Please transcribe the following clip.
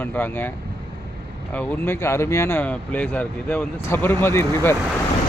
பண்ணுறாங்க. உண்மைக்கு அருமையான பிளேஸாக இருக்குது. இதை வந்து சபர்மதி ரிவர்.